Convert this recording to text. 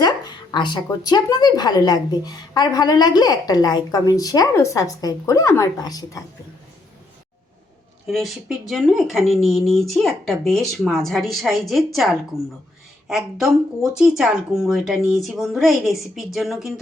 আশা করছি আপনাদের ভালো লাগবে। আর ভালো লাগলে একটা like, comment, share ও সাবস্ক্রাইব করে আমার পাশে থাকবেন। রেসিপির জন্য এখানে নিয়ে নিয়েছি একটা বেশ মাঝারি সাইজের চাল কুমড়ো, একদম কচি চাল কুমড়ো এটা নিয়েছি বন্ধুরা। এই রেসিপির জন্য কিন্তু।